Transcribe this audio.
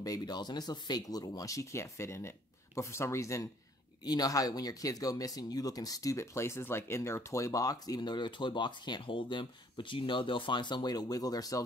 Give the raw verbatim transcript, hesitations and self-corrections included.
Baby dolls, and it's a fake little one. She can't fit in it. But for some reason, you know how when your kids go missing, you look in stupid places, like in their toy box, even though their toy box can't hold them, but you know they'll find some way to wiggle themselves.